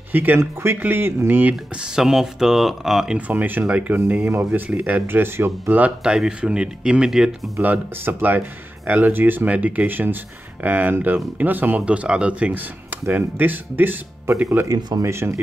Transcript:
He can quickly need some of the information like your name, obviously address, your blood type if you need immediate blood supply, allergies, medications, and some of those other things. Then this particular information